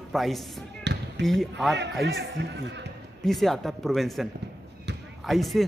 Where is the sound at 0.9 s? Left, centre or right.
Right.